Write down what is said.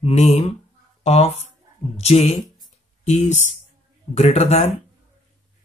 Name of J is greater than.